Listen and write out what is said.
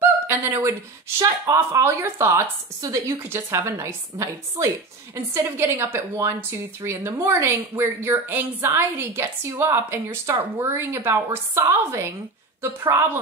And then it would shut off all your thoughts so that you could just have a nice night's sleep. Instead of getting up at 1, 2, 3 in the morning where your anxiety gets you up and you start worrying about or solving the problem.